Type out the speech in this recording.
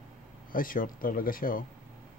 Ay, short talaga siya oh.